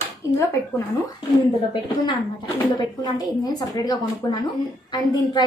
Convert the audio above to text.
ఇందులో పెట్టుకున్నాను అనమాట. ఇందులో పెట్టుకున్నా అంటే ఇది నేను సపరేట్గా కొనుక్కున్నాను. అండ్ దీని ప్రైస్